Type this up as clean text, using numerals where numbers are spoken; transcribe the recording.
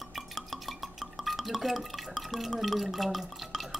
لو كان ندير البالون.